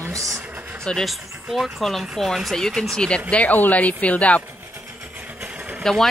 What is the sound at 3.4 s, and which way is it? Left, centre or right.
Speech, left.